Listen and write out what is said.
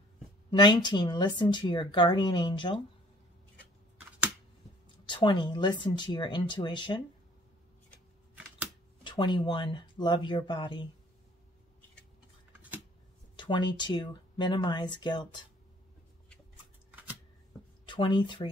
19, listen to your guardian angel. 20, listen to your intuition. 21, love your body. 22, minimize guilt. 23,